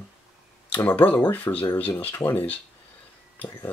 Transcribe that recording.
And my brother worked for Zehrs in his 20s.